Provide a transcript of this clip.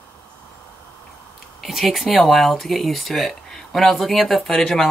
It takes me a while to get used to it. When I was looking at the footage of my